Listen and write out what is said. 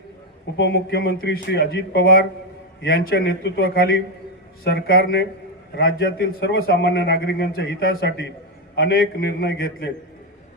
उपमुख्यमंत्री श्री अजित पवार यांच्या नेतृत्वाखाली सरकारने राज्यातील सर्वसामान्य नागरिकांच्या हितासाठी अनेक निर्णय घेतले.